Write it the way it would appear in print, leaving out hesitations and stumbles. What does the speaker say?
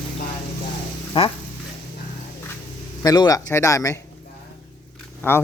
ฮะ ไม่รู้ล่ะ ใช้ได้ไหม เอา